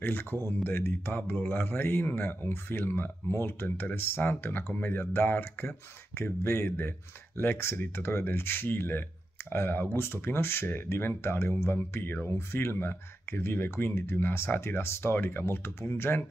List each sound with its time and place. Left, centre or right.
0.0 s speech: left